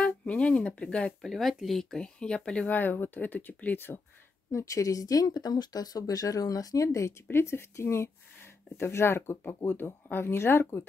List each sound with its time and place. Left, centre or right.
0.0 s speech: centre
1.2 s speech: centre
2.7 s speech: left
4.5 s speech: left
7.2 s speech: left